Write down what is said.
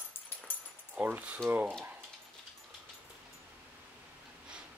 Also.